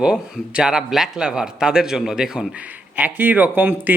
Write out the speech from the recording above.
যারা ব্ল্যাক লাভার তাদের জন্য দেখুন একই রকম।